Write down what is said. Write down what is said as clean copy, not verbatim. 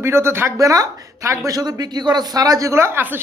ভিডিওতে থাকবে না, থাকবে শুধু বিক্রি করা ছাড়া যেগুলো আছে।